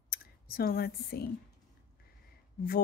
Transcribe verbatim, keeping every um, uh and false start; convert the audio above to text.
So let's see.